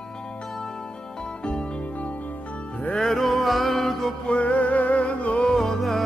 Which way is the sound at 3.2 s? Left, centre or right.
Centre.